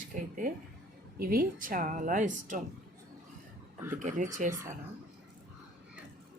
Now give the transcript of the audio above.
అయితే ఇవి చాలా ఇష్టం, అందుకనే చేశాను.